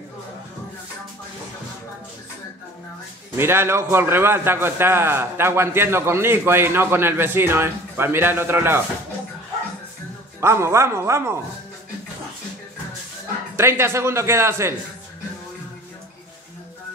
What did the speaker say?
Mirá el ojo al rival, está guanteando con Nico ahí, no con el vecino, Para mirar al otro lado. Vamos, vamos, vamos. 30 segundos queda hacer.